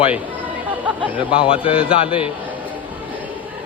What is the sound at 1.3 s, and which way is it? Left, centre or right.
Speech, left.